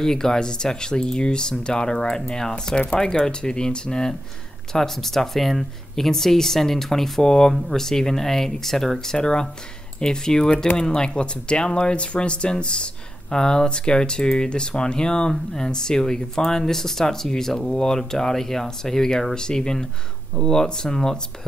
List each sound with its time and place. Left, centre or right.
0.0 s speech: centre